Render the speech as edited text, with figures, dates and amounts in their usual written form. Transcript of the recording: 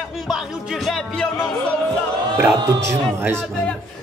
Um barril de rap, eu não sou o Brabo demais, mano.